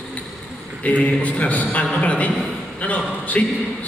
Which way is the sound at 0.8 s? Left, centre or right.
Left.